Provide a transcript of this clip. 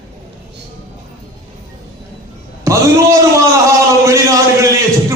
11 மாத காலம் வெளிநாடுகளிலே சுற்று.